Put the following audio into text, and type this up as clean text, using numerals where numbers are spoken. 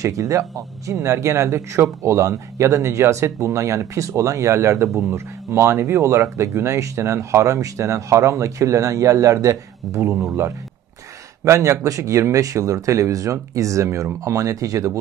Şekilde cinler genelde çöp olan ya da necaset bulunan, yani pis olan yerlerde bulunur. Manevi olarak da günah işlenen, haram işlenen, haramla kirlenen yerlerde bulunurlar. Ben yaklaşık 25 yıldır televizyon izlemiyorum ama neticede bu